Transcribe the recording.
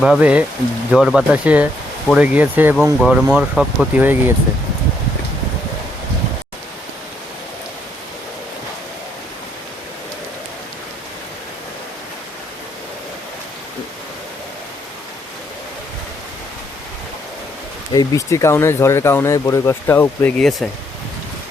ভাবে ঝড় বাতাসে পড়ে গিয়েছে এবং ঘরমর সব ক্ষতি হয়ে গিয়েছে। এই বৃষ্টির কারণে, ঝড়ের কারণে বড়ই গাছটাও উপড়ে গিয়েছে।